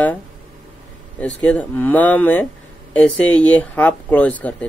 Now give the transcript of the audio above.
इसके बाद म में ऐसे ये हाफ क्लोज करते।